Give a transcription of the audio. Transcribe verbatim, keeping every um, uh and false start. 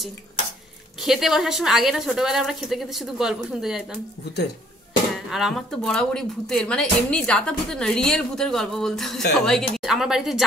খেতে বসার সময় আগে না ছোটবেলায় আমরা খেতে খেতে শুধু গল্প শুনতে যাইতাম ভূতের। হ্যাঁ, আর আমার তো বরাবরই ভূতের, মানে এমনি যাতা ভূতের না, রিয়েল ভূতের গল্প বলতে সবাইকে। আমার বাড়িতে।